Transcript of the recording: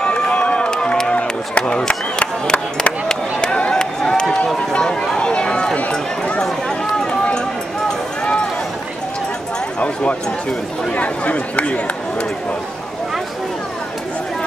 Man, that was close. I was watching 2 and 3. 2 and 3 were really close.